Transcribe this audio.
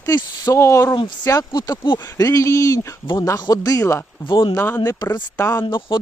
Сором, всяку таку лінь. Вона ходила, вона непрестанно ходила.